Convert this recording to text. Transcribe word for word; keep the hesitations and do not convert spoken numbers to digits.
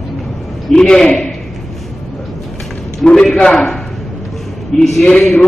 ఈయనే ముడిగా ఈ షేరింగ్.